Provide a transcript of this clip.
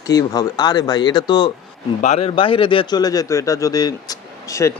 কিভাবে? আরে ভাই, এটা তো বারের বাহিরে দিয়ে চলে যেত এটা যদি। শেট।